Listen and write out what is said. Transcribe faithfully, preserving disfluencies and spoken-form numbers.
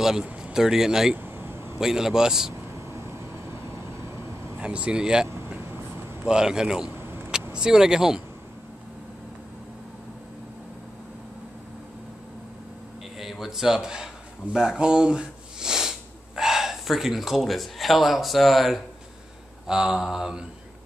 eleven thirty at night, waiting on a bus. Haven't seen it yet, but I'm heading home. See you when I get home. Hey, hey, what's up? I'm back home. Freaking cold as hell outside. Um,